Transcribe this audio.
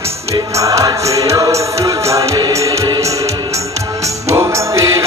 লেখা আছে অশ্রু জলে। মুক্তির।